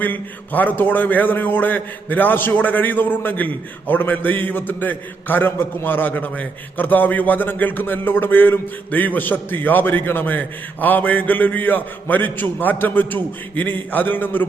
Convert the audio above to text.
ഭാരത്തോടെ, വേദനയോടെ, നിരാശയോടെ കഴിയുന്നവരുണ്ടെങ്കിൽ അവരുടെ മേൽ ദൈവത്തിന്റെ കരം വെക്കുമാറാകണമേ. കർത്താവ്, ഈ വചനം കേൾക്കുന്ന എല്ലാവരുടെ മേലും ദൈവശക്തി വ്യാപരിക്കണമേ. ആമേൻ, ഹല്ലേലൂയ. മരിച്ചു, നാറ്റം വെച്ചു, ഇനി അതിൽ നിന്നൊരു